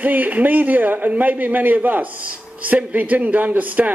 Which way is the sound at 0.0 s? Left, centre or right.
Right.